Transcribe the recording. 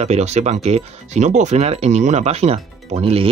Pero sepan que si no puedo frenar en ninguna página, ponele.